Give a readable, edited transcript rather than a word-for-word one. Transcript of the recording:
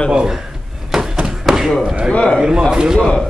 Good. Get him up, get him up.